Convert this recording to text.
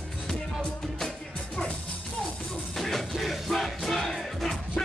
Then I will be making it break. 4, 2, 10, 10, bang, bang.